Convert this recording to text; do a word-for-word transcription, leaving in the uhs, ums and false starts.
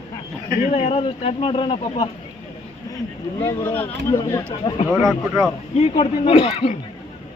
ನೀವೇ ಯಾರಾದ್ರೂ ಸ್ಟಾರ್ಟ್ ಮಾಡ್ರಣ ಪಾಪ. ಹಾಕ್ಬಿಟ್ರು. ಕೀ ಕೊಡ್ತೀನಿ ನಾನು.